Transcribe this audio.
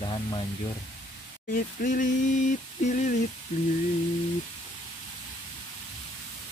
Mudah-mudahan manjur. Lilit lilit lilit lilit.